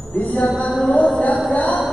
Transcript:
Disiapkan dulu, siap-siap.